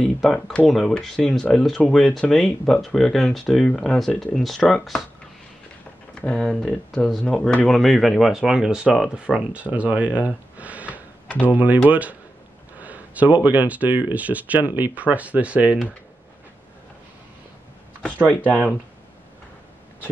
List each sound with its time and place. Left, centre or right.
0.0 s speech: centre
6.2 s speech: centre
18.2 s speech: centre